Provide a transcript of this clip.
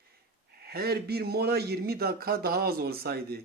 Her bir mola 20 dakika daha az olsaydı.